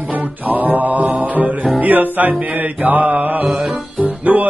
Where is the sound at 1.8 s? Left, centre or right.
Right.